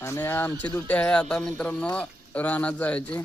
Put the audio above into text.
आणि आमची दुटी आहे आता मित्रांनो रानात जायची.